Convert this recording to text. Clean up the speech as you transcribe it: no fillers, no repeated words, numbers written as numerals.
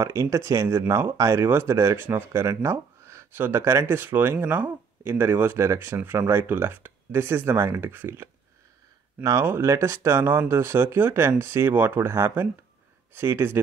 Interchanged now. I reverse the direction of current now. So the current is flowing now in the reverse direction from right to left. This is the magnetic field. Now let us turn on the circuit and see what would happen. See, it is